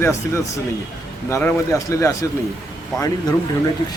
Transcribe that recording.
असतील असं नाही आहे, नारळामध्ये असलेले असेच नाही आहे. पाणी धरून ठेवण्याची.